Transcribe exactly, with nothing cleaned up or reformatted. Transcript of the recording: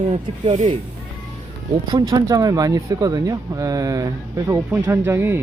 특별히 오픈 천장을 많이 쓰거든요. 예, 그래서 오픈 천장이.